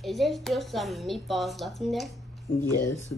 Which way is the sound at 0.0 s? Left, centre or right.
Centre.